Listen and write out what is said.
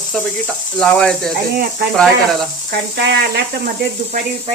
मस्तपैकी लावा येते आणि फ्राय करायला. कंटाळा आला तर मध्ये दुपारी.